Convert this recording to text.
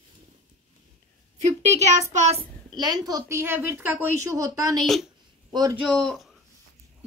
50 के आसपास लेंथ होती है, विड्थ का कोई इशू होता नहीं। और जो